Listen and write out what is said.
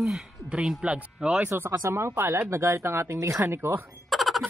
Drain plug. Okay, so sa kasamaang palad, nagalit ang ating mekaniko.